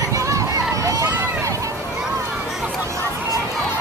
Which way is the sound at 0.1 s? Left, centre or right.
Right.